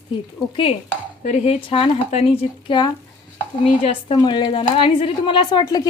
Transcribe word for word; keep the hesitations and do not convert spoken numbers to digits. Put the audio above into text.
Okay, तर हे छान हाताने जितक्या तुम्ही जास्त मळले जाणार. आणि जरी तुम्हाला असं वाटलं की